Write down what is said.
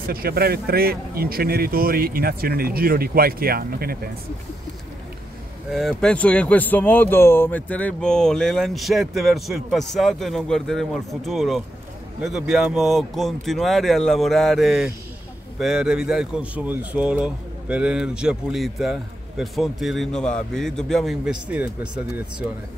Esserci a breve tre inceneritori in azione nel giro di qualche anno, che ne pensi? Penso che in questo modo metteremo le lancette verso il passato e non guarderemo al futuro. Noi dobbiamo continuare a lavorare per evitare il consumo di suolo, per energia pulita, per fonti rinnovabili. Dobbiamo investire in questa direzione.